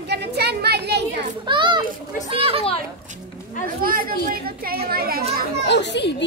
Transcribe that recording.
I'm gonna turn my laser. Oh, we're seeing one. As we speak. My laser. Oh, see.